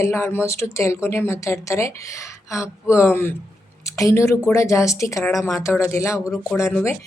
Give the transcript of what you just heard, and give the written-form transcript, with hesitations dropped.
ಎಲ್ಲ ಆಲ್ಮೋಸ್ಟು ತೆಲುಗುನೇ ಮಾತಾಡ್ತಾರೆ. ಐನೋರು ಕೂಡ ಜಾಸ್ತಿ ಕನ್ನಡ ಮಾತಾಡೋದಿಲ್ಲ ಅವರು ಕೂಡ.